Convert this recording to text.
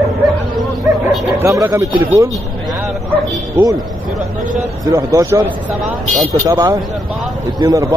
كام رقم التليفون؟ قول. 011 011 57 24.